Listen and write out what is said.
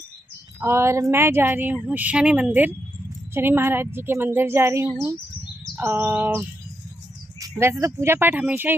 और मैं जा रही हूँ शनि मंदिर, शनि महाराज जी के मंदिर जा रही हूँ। वैसे तो पूजा पाठ हमेशा ही।